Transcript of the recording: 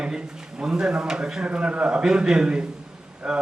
ನೀಡಿ ಮುಂದೆ ನಮ್ಮ ದಕ್ಷಿಣ ಕನ್ನಡದ ಅಭಿವೃದ್ಧಿಯಲ್ಲಿ.